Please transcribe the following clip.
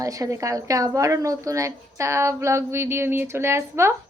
সাথে কালকে আবারও নতুন একটা ব্লগ ভিডিও নিয়ে চলে আসবো।